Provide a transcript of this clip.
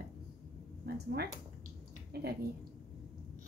Want some more? Hey, doggy.